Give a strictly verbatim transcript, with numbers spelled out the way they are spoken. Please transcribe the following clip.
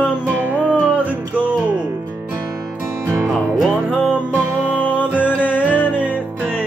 More than gold. I want her more than anything.